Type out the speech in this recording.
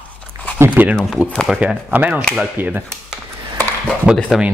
Il piede non puzza, perché a me non suda il piede, modestamente.